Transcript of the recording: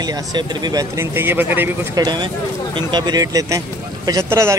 लिहाज से फिर भी बेहतरीन थे। ये बकरे भी कुछ खड़े हुए हैं, इनका भी रेट लेते हैं। 75,000।